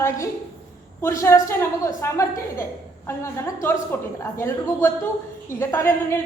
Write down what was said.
ಆಗಿ ಪುರುಷರಷ್ಟೇ ನಮಗೂ ಸಾಮರ್ಥ್ಯ ಇದೆ ಅನ್ನೋದನ್ನು ತೋರಿಸ್ಕೊಟ್ಟಿದ್ರು. ಅದೆಲ್ರಿಗೂ ಗೊತ್ತು. ಈಗ ತಾನೇ ನಾನು.